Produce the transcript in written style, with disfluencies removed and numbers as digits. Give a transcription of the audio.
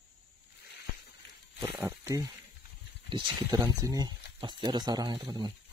Berarti di sekitaran sini pasti ada sarangnya teman-teman.